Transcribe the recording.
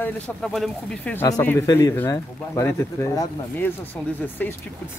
Ele só trabalhamos com buffetzinho livre, Ah, só com buffet livre, né? O barreado 43. Preparado na mesa, são 16 tipos de